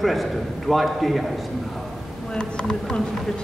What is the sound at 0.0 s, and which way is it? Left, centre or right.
A woman's voice, centre.